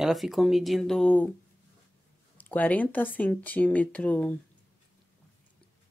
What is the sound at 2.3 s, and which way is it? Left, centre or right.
Speech, centre.